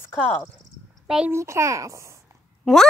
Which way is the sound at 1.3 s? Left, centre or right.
Right.